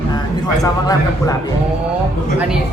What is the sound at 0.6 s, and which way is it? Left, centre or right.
Speech, centre.